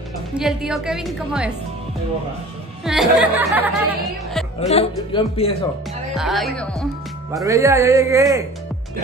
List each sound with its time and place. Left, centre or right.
0.4 s a woman's voice: centre
2.8 s a woman's voice: centre
4.6 s a man's voice: centre
6.1 s a woman's voice: centre
7.3 s a man's voice: centre